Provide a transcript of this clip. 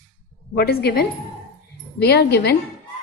What is given? We are given